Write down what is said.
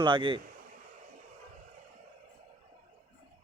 লাগে।